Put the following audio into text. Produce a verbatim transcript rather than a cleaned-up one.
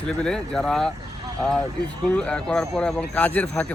ছেলেপেলে যারা আহ, স্কুল আহ, করার পর এবং কাজের ফাঁকে।